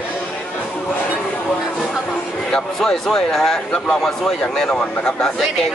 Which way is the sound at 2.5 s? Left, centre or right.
Centre.